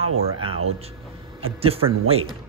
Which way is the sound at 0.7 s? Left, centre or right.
Right.